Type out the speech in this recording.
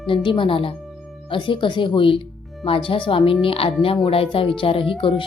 नंदी म्हणाला, असे कसे होईल? माझ्या स्वामींनी आज्ञा मोडायचा विचारही करू.